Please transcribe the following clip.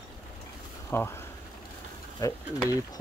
啊，呢棵。